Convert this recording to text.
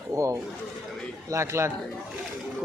ও lakh lakh.